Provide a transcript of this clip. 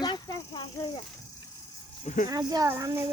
আজ।